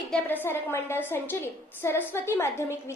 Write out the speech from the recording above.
विद्याप्रसारक मंडळ संचलित सरस्वती माध्यमिक.